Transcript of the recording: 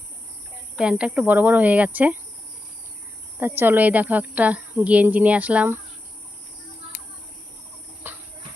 প্যান্টটা একটু বড় বড় হয়ে গেছে। তা চলো, এই দেখো একটা গেঞ্জি নিয়ে আসলাম।